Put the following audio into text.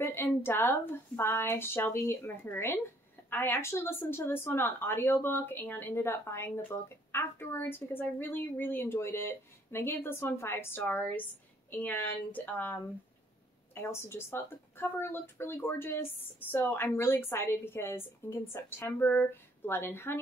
And Dove by Shelby Mahurin. I actually listened to this one on audiobook and ended up buying the book afterwards because I really, really enjoyed it. And I gave this one 5 stars. And I also just thought the cover looked really gorgeous. So I'm really excited because I think in September, Blood and Honey.